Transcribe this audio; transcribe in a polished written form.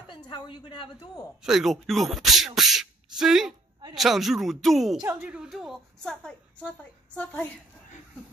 How are you going to have a duel? So you go, psh, psh. See? I know. Challenge you to a duel. Challenge you to a duel. Slap fight, slap fight, slap fight.